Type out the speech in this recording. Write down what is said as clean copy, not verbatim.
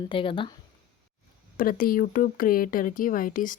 అంతే కదా. ప్రతి యూట్యూబ్ క్రియేటర్కి వైటీ.